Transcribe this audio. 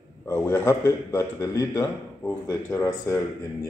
We are happy that the leader of the terror cell in